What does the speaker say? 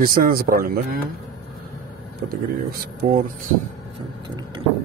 Заправлен, да? Подогрев, спорт. Так.